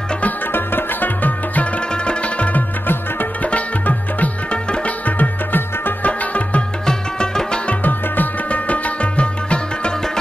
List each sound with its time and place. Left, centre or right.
0.5 s music: left
2.0 s music: left
5.0 s music: left
6.9 s music: centre
7.8 s music: left